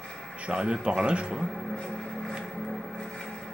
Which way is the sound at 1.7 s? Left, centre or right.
Centre.